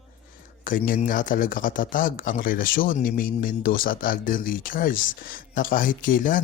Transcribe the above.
Ganyan nga talaga katatag ang relasyon ni Maine Mendoza at Alden Richards na kahit kailan.